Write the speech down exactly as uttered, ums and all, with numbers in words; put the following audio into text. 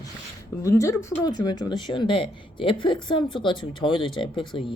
문제를 풀어주면 좀 더 쉬운데, fx 함수가 지금 정해져 있죠. 에프엑스가.